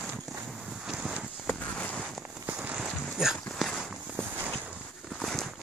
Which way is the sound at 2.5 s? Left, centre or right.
Right.